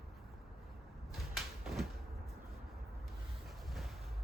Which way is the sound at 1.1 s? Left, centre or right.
Centre.